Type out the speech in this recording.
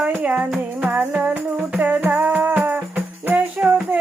याने माल लुटला. यशोदे.